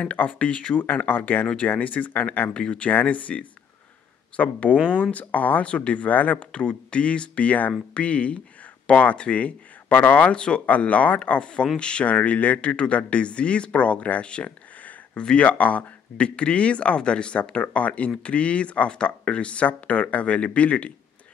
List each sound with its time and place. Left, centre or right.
0.3 s speech: left
0.7 s speech: left
2.5 s speech: left
2.9 s speech: left
5.7 s speech: left
6.4 s speech: left
10.3 s speech: left
14.8 s a sound: left
15.2 s speech: left